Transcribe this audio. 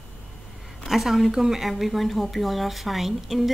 Assalamualaikum everyone, hope you all are fine. In